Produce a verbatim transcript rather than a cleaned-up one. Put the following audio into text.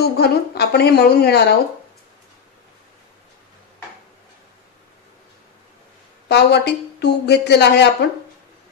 तूप घालून आपण हे मळून घेणार आहोत. पाव वाटी तूप घेतलेलं आहे आपण.